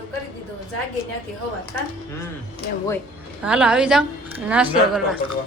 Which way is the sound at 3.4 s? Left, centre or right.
Centre.